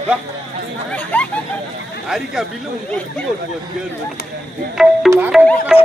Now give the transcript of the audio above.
வா. Areca bill உனக்கு ஒரு இது ஒரு கேடு.